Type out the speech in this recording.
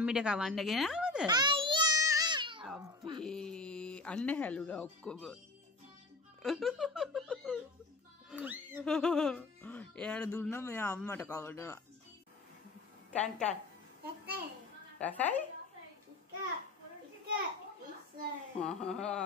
අම්මිට කවන්න ගෙනාවද? අපි අන්න හැලුණා ඔක්කොම. එයාට දුන්නම එයා අම්මට කවනවා. කන් කන්. රසයි? එක.